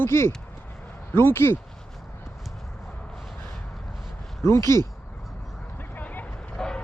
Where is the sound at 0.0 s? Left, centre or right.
Left.